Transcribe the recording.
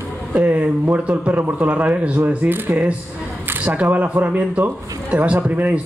Muerto el perro, muerto la rabia, que se suele decir, que es, se acaba el aforamiento, te vas a primera instancia.